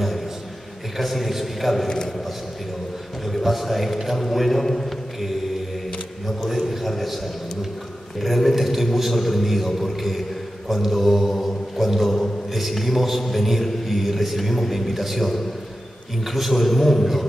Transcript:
Es casi inexplicable lo que pasa, pero lo que pasa es tan bueno que no podés dejar de hacerlo nunca. Realmente estoy muy sorprendido porque cuando decidimos venir y recibimos la invitación, incluso el mundo.